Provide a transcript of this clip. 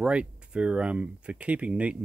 Great for keeping neat and